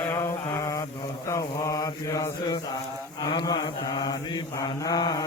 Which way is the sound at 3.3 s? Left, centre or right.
Left.